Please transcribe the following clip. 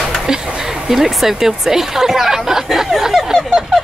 You look so guilty. I am.